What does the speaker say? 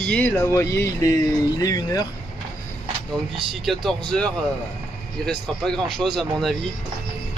Là, vous voyez, il est 1h. Donc d'ici 14h, il restera pas grand chose à mon avis.